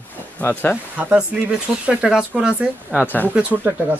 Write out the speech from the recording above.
আচ্ছা, হাতার স্লিভে ছোট্ট একটা কাজ করা আছে। আচ্ছা, বুকে ছোট্ট একটা কাজ।